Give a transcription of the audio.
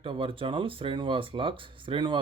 Our channel Srinivas vlogs. Srinivas.